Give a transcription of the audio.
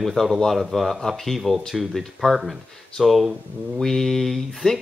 Without a lot of upheaval to the department. So we think